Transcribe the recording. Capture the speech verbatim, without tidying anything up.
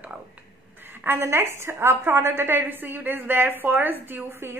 Out. And the next uh, product that I received is their Forest Dew Face.